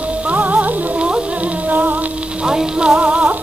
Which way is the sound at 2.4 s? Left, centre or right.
Centre.